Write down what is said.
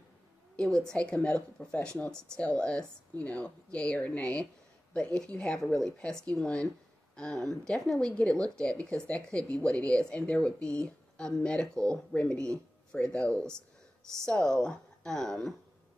It would take a medical professional to tell us, you know, yay or nay. But if you have a really pesky one, definitely get it looked at, because that could be what it is. And there would be a medical remedy for those. So,